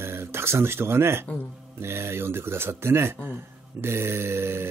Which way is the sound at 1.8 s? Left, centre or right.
Right.